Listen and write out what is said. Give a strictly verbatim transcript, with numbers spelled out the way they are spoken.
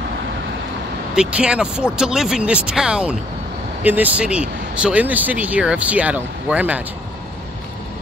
They can't afford to live in this town, in this city. So in this city here of Seattle, where I'm at,